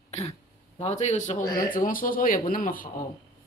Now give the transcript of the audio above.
然后这个时候可能子宫收缩也不那么好。